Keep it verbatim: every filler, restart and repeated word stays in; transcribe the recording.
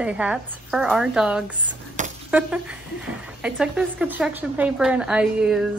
Hats for our dogs. I took this construction paper and I used